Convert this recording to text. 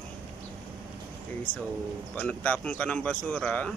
Okay, so pag nagtapon ka ng basura,